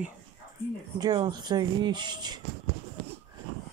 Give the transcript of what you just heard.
Gdzie on chce iść?